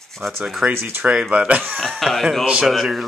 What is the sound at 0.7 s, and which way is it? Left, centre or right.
Speech, right.